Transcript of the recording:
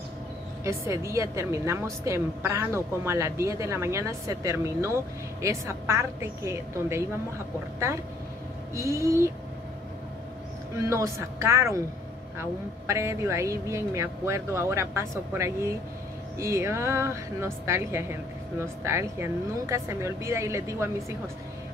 Ese día terminamos temprano, como a las 10 de la mañana se terminó esa parte que donde íbamos a cortar y nos sacaron a un predio ahí, bien me acuerdo, ahora paso por allí y nostalgia, gente, nostalgia, nunca se me olvida. Y les digo a mis hijos,